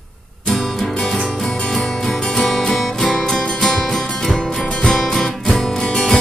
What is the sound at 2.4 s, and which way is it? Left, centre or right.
Music, centre.